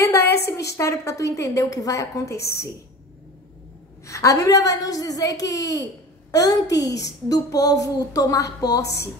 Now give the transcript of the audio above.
Entenda esse mistério para tu entender o que vai acontecer. A Bíblia vai nos dizer que antes do povo tomar posse